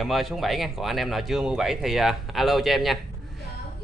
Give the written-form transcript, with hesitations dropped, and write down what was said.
Mời xuống 7 nha. Còn anh em nào chưa mua 7 thì alo cho em nha.